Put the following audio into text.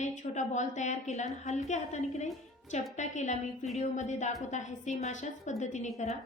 छोटा बॉल तयार केला आणि हलक्या हाताने की नाही चपटा केला. मी व्हिडिओमध्ये दाखवत आहे, सेम अशाच पद्धतीने करा.